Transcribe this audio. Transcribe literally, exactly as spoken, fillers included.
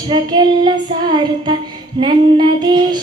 ವಿಶ್ವಕ್ಕೆಲ್ಲ ಸಾರುತ್ತ ನನ್ನ ದೇಶ.